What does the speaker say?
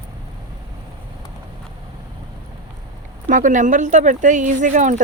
మాకు నెంబర్లతో పెడితే ఈజీగా ఉంటుంది.